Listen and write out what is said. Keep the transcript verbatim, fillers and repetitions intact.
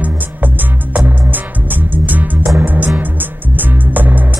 (no speech)